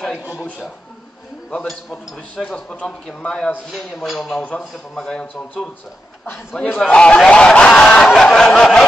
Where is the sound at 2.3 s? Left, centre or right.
Centre.